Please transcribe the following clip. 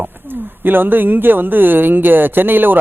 இதில் வந்து இங்கே சென்னையில் ஒரு